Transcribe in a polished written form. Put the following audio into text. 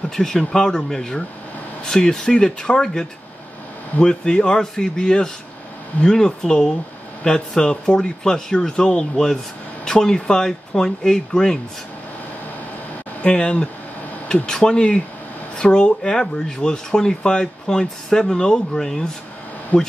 Competition powder measure. So you see the target with the RCBS Uniflo that's 40 plus years old was 25.8 grains. And the 20 throw average was 25.70 grains, which